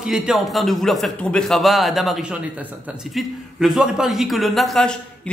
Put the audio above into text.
Il était en train de vouloir faire tomber Chava, Adam Arishon et ainsi de suite. Le Zohar, il parle, il dit que le Nachash, il